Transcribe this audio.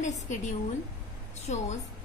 Schedule shows.